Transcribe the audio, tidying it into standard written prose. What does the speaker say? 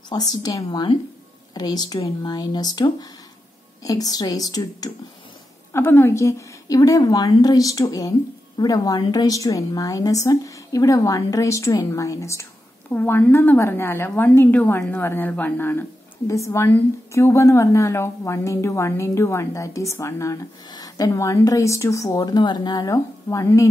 First term 1 raise to n minus 2 x raise to 2. അപ്പം നോക്കിയേ, ഇവിടെ 1 raise to N, ഇവിടെ 1 raise to n minus 1, ഇവിടെ 1 raise to n minus 2. അപ്പോൾ 1 എന്ന് പറഞ്ഞാൽ 1 ഇൻറ്റു 1 എന്ന് പറഞ്ഞാൽ 1 ആണ്. This 1 cube എന്ന് പറഞ്ഞാലോ 1 into 1 into 1, that is 1 ആണ്. Then 1 raise to 4 എന്ന് പറഞ്ഞാലോ 1.